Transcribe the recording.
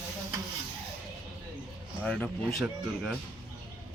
আর এটা পুঁই শাক তরকারি।